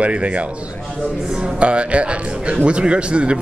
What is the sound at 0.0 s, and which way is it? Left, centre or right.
Speech, right.